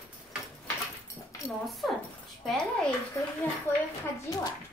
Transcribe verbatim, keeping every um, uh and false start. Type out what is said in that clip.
Nossa, espera aí, estojo já foi, vai ficar de lado.